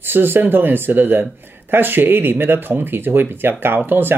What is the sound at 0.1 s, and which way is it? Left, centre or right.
Speech, right.